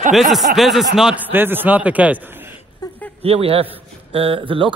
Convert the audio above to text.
This is not the case. Here we have the local.